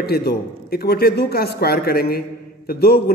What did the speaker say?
1/2, 1/2 का स्क्वायर करेंगे तो 2।